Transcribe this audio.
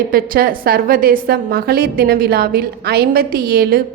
நடைபெற்ற சர்வதேச மகளிர் தின விழாவில் 57.